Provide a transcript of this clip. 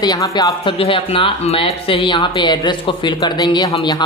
यहाँ पे आप सब जो है अपना मैप से ही यहाँ पे एड्रेस को फिल कर देंगे। हम यहाँ।